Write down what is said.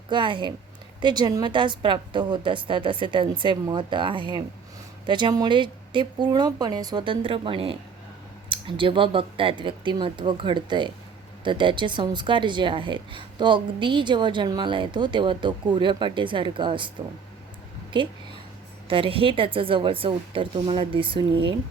आहे ते जन्मताच प्राप्त होत असतात असे त्यांचे मत आहे. त्याच्यामुळे ते पूर्णपणे स्वतंत्रपणे जेव्हा बघतात व्यक्तिमत्व घडतं आहे, तर त्याचे संस्कार जे आहेत, तो अगदी जेव्हा जन्माला येतो तेव्हा तो कोऱ्या पाटीसारखा असतो. ओके, तर हे त्याचं जवळचं उत्तर तुम्हाला दिसून येईल.